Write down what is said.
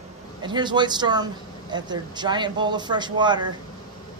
And here's Whitestorm at their giant bowl of fresh water.